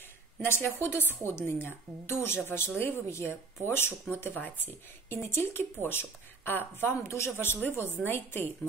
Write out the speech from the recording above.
На шляху до схуднення дуже важливим є пошук мотивації. І не тільки пошук, а вам дуже важливо знайти.